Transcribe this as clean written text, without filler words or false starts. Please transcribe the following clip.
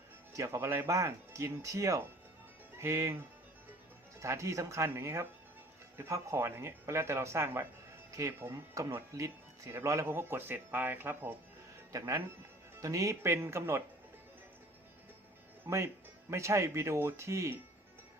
เกี่ยวกับอะไรบ้าง กินเที่ยว เพลง สถานที่สำคัญอย่างนี้ครับ หรือพักผ่อนอย่างเงี้ยก็แล้วแต่เราสร้างไว้โอเค ผมกำหนด list เสร็จเรียบร้อยแล้วผมก็กดเสร็จไปครับผม จากนั้นตัวนี้เป็นกำหนด ไม่ใช่วิดีโอที่